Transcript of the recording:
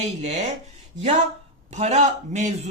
Ile ya para mevzu.